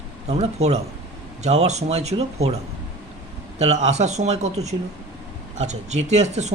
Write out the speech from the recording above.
তো আমরা 4 আওয়ার, যাওয়ার সময় ছিল 4 আওয়ার। তাহলে আসার সময় কত ছিল? আচ্ছা, যেতে আসতে।